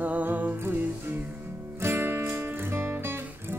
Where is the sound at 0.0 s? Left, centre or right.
Right.